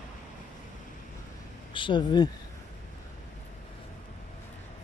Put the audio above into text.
Krzewy.